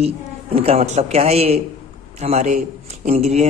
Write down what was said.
इनका मतलब क्या है, ये हमारे इंग्रेडिएंट।